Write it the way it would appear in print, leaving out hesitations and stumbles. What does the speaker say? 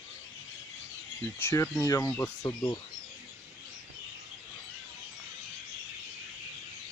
Вечерний Амбассадор.